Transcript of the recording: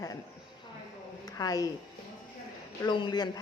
ไทย โรงเรียน